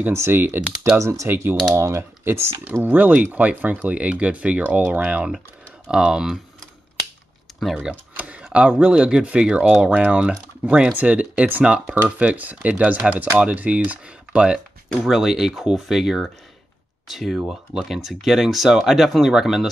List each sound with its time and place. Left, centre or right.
0.1 s speech: right
0.9 s speech: right
1.3 s speech: right
2.7 s speech: right
5.9 s speech: centre
7.9 s speech: centre
8.2 s a sound: right
8.5 s speech: centre
15.0 s speech: centre